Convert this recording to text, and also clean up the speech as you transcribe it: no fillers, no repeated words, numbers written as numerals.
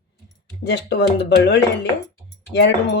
Just ಒಂದು ಬೆಳ್ಳುಳ್ಳಿಯಲ್ಲಿ 2-3.